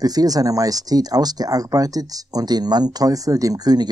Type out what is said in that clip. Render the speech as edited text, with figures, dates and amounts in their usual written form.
Befehl seiner Majestät ausgearbeitet und den Manteuffel dem Könige